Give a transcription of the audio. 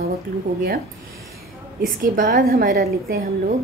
Clue हो गया। इसके बाद हमारा लेते हैं हम लोग।